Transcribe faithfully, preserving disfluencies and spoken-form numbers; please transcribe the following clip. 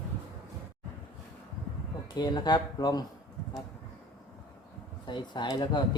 โอเคนะครับ ลองครับ ใส่สายแล้วก็